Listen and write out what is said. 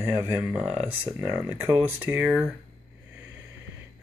Have him sitting there on the coast here.